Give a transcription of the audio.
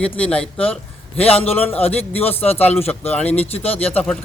घेतली नाही तर हे आंदोलन अधिक दिवस चालू शकतं आणि निश्चितच याचा फटका.